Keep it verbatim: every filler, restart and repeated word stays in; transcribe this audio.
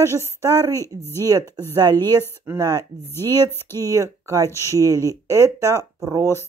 Даже старый дед залез на детские качели. Это просто.